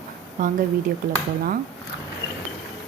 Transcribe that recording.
வாங்க வீடியோக்குள்ளே போகலாம்.